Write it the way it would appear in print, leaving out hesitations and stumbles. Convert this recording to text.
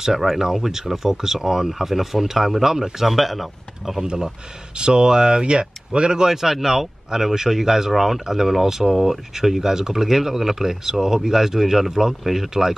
Set right now. We're just going to focus on having a fun time with Aamna because I'm better now, alhamdulillah. So yeah, we're going to go inside now and then we'll show you guys around, and then we'll also show you guys a couple of games that we're going to play. So I hope you guys do enjoy the vlog. Make sure to like,